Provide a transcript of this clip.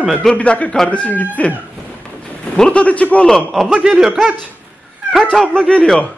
Mi? Dur bir dakika, kardeşim gitsin. Bulut hadi çık oğlum. Abla geliyor, kaç. Kaç, abla geliyor.